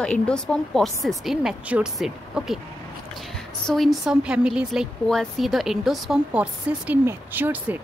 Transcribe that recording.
Endosperm persists in matured seed. Okay. So in some families like Poaceae, the endosperm persists in matured seed.